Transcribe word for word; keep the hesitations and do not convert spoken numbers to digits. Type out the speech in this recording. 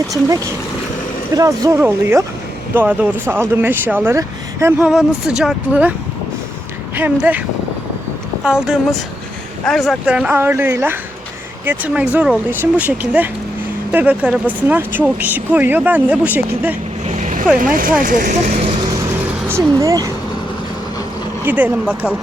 Getirmek biraz zor oluyor. Doğa doğrusu aldığım eşyaları. Hem havanın sıcaklığı hem de aldığımız erzakların ağırlığıyla getirmek zor olduğu için bu şekilde bebek arabasına çoğu kişi koyuyor. Ben de bu şekilde koymayı tercih ettim. Şimdi gidelim bakalım.